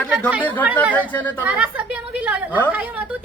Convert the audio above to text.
આટલી ગંભીર ઘટના થઈ છે ને તમે ધારાસભ્યનું બી લખાયું નતું.